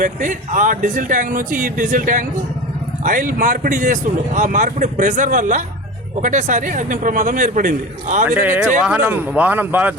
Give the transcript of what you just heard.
వ్యక్తి ఆ diesel tank నుంచి ఈ diesel tank oil మార్పిడి చేస్తుండు. ఆ మార్పిడి ప్రెషర్ వల్ల ఒకటేసారి అగ్ని ప్రమాదం ఏర్పడింది. ఆ అంటే విధంగా చేయకూడదు. వాహనం బాగా.